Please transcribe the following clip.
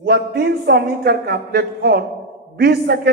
वह 300 मीटर का platform 20 second.